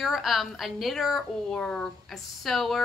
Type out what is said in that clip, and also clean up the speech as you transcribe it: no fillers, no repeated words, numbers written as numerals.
You're a knitter or a sewer.